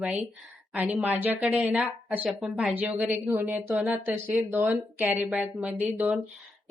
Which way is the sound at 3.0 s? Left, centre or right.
Right.